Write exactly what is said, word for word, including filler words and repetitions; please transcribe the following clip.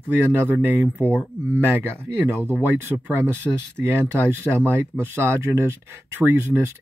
Another name for MAGA. You know, the white supremacist, the anti-Semite, misogynist, treasonist,